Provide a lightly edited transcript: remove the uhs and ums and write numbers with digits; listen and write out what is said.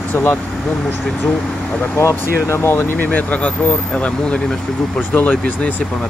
Cilat mund mu shfrytzu, edhe ka hapësirën e madhe 1000 metra katror, edhe mundeni me shfrytzu për çdo lloj biznesi për me.